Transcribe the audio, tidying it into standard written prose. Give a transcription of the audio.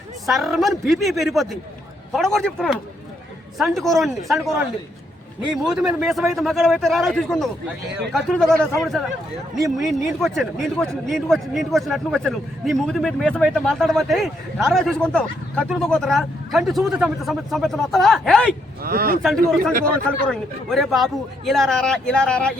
Sermon BP పెరిగిపోద్ది. తొడగొట్టి చెప్తున్నాను. సంటి కూరవాడిని, సంటి కూరవాడిని. నీ మూతి మీద మీసమైతే మగడమైతే రారా చూసుకుందాం. కత్తులతో కదా సమస్య. నీ ఇంటికి వచ్చాను, నీ ఇంటికి వచ్చాను, నీ ఇంటికి వచ్చాను, నీ ఇంటికి వచ్చాను, అట్టుకు వచ్చాను. నీ మూతి మీద మీసమైతే మాట్లాడమైతే రారా చూసుకుంటాం. కత్తులతో కోతరా, కంటి చూపుతో చంపేస్తాను. వస్తావా? ఏయ్, నేను చంటి కూర, చంటి కూర, చంటి కూర. ఒరే బాబు, ఇలా రారా, ఇలా రారా.